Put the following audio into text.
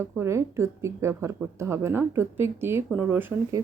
করে টুথপিক ব্যবহার করতে হবে না। টুথপিক দিয়ে কোনো রসুনকে